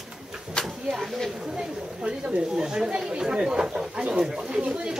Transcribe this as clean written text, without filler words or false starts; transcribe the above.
뒤에 아무래도 선생님 걸리적 선생님이 자꾸 아니 이분이.